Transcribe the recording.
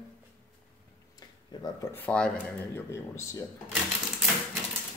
If I put 5 in there, maybe you'll be able to see it.